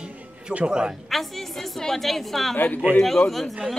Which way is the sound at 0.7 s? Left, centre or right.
Centre.